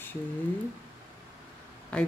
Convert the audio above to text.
Puxei. Aí,